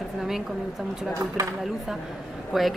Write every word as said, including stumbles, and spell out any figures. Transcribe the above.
El flamenco, me gusta mucho la cultura andaluza, pues he